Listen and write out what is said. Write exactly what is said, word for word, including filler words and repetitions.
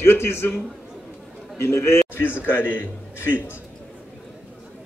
Patriotism in the physically fit.